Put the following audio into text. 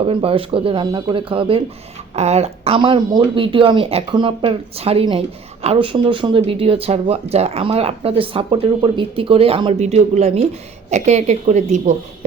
বয়স্কদের রান্না করে খাওয়াবেন। আর আমার মূল ভিডিও আমি এখনও আপনার ছাড়ি নাই, আরও সুন্দর সুন্দর ভিডিও ছাড়বো, যা আমার আপনাদের সাপোর্টের উপর ভিত্তি করে আমার ভিডিওগুলো আমি একে এক এক করে দিব।